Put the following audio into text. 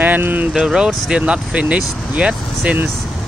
And the roads did not finish yet since.